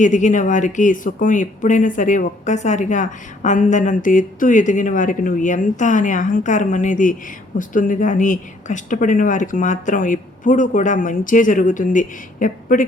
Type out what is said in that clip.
ఎదిగిన వారికి సుఖం ఎప్పుడైనా సరే ఒక్కసారిగా అందనంత ఎత్తు ఎదిగిన వారికి నువ్వు ఎంత అనే అహంకారం అనేది వస్తుంది. కానీ కష్టపడిన వారికి మాత్రం ఎప్పుడూ కూడా మంచే జరుగుతుంది. ఎప్పటికీ.